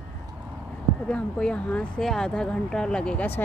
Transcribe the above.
अभी हमको यहाँ से आधा घंटा लगेगा।